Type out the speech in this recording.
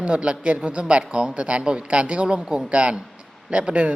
หนดหลักเกณฑ์คุณสมบัติของสถานประกอบกิจการที่เข้าร่วมโครงการ และประเด็น